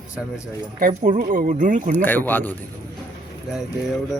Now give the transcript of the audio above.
समीर सय्यद. काय पूर्व जुनी खुन्नस होती? काही वाद होते का? नाही, ते एवढं.